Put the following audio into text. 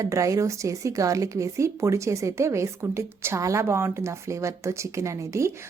Dry roast చేసి garlic వేసి పొడి చేసి అయితే వేసుకుంటే చాలా బాగుంటుంది ఆ ఫ్లేవర్తో చికెన్ అనేది.